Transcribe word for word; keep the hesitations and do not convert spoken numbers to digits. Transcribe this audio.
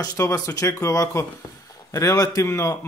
Što vas očekuje ovako relativno.